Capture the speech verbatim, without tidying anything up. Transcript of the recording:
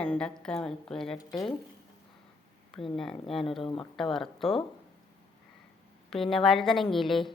വെണ്ടക്ക മെഴുക്ക് പുരട്ടി, പിന്നെ ഞാനൊരു മുട്ട വറുത്തു. പിന്നെ വഴുതനങ്ങയില്ലേ.